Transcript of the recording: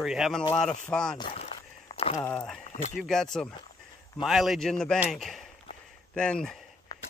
You're having a lot of fun. If you've got some mileage in the bank, then